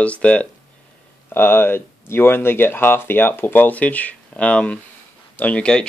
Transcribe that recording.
Was that you only get half the output voltage on your gate.